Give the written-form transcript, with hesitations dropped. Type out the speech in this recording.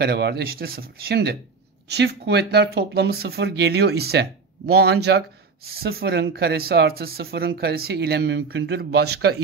Kare vardı, eşittir 0. Şimdi çift kuvvetler toplamı 0 geliyor ise bu ancak 0'ın karesi artı 0'ın karesi ile mümkündür. Başka